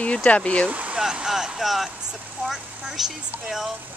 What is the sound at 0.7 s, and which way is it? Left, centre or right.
Speech, right.